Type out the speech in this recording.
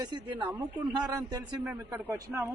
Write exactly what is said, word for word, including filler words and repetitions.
దీన్ని అమ్ముకుంటున్నారని తెలిసి మేము ఇక్కడికి వచ్చినాము.